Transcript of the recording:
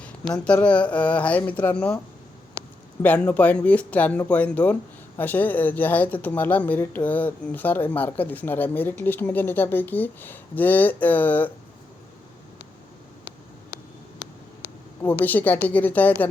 नंतर आहे मित्रांनो 92.20, 93.2 असे जे आहे ते तुम्हाला मेरिट नुसार मार्क दिसणार आहे. मेरिट लिस्ट म्हणजे याच्यापैकी जे OBC कॅटेगरीचं आहे त्यांना.